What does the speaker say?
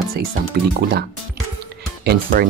Sa isang pelikula. In fairness